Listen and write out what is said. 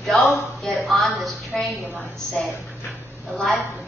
Don't get on this train, you might say. The life of